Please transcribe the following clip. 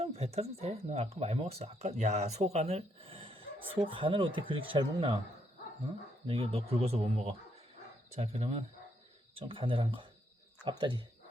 뱉어도 돼. 너 아까 많이 먹었어. 아까 야, 소간을 어떻게 그렇게 잘 먹나? 어? 너 이거 너 굵어서 못 먹어. 자, 그러면 좀 가늘한 거. 앞다리.